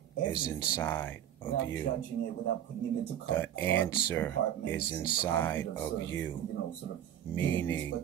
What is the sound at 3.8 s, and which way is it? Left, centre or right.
Speech, left.